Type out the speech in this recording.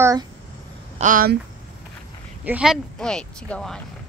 Your headlight to go on.